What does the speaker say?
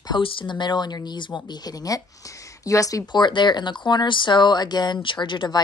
post in the middle and your knees won't be hitting it. USB port there in the corner, so again, charge your device.